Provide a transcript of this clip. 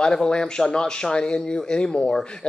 Light of a lamp shall not shine in you any more.